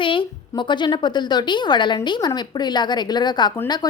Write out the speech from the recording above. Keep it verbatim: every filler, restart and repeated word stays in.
మొక్కజొన్న పొత్తులతోటి వడలండి. మనం ఎప్పుడు ఇలాగ రెగ్యులర్గా కాకుండా.